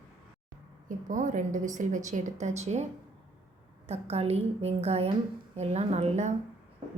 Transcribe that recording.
இப்போது 2 விசில் வச்சு எடுத்தாச்சு. தக்காளி வெங்காயம் எல்லாம் நல்லா.